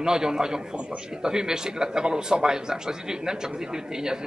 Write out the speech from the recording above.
Nagyon-nagyon fontos. Itt a hőmérséklettel való szabályozás, az idő, nem csak az időtényező.